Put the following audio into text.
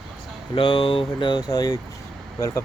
Hello, hello sa welcome.